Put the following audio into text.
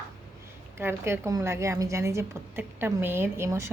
কার কীরকম লাগে আমি জানি যে প্রত্যেকটা মেয়ের ইমোশন।